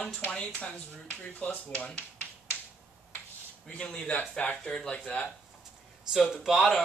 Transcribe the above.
120 times root 3 plus 1. We can leave that factored like that. So at the bottom,